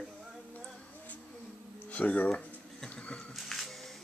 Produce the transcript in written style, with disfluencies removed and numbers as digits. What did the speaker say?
Cigar.